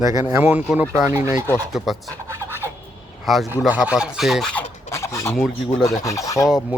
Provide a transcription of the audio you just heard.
দেখেন এমন কোনো প্রাণী নাই কষ্ট পাচ্ছে। হাঁসগুলো হাঁপাচ্ছে, মুরগিগুলো দেখেন সব।